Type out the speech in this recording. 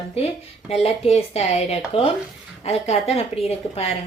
வந்து நல்லா டேஸ்ட்டாக இருக்கும். அதுக்காகத்தான் அப்படி இருக்கு பாருங்க.